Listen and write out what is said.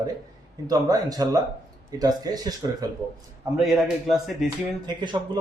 কিন্তু আমরা ইনশাল্লাহ এটা আজকে শেষ করে ফেলবো। আমরা এর আগের ক্লাসে ডেসিমেল থেকে সবগুলো।